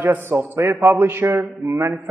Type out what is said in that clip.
Software publisher,